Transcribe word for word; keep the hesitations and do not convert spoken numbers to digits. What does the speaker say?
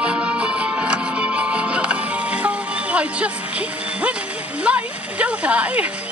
Oh, I just keep winning in life, don't I?